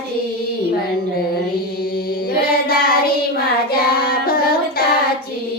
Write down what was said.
मंडळी, गदारी माझ्या भक्ताची.